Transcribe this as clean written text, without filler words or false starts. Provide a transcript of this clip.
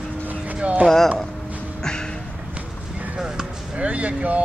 Wow. There you go.